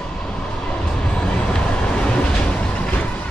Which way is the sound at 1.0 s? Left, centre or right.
Left.